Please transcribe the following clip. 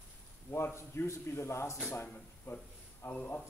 What used to be the last assignment, but I will update.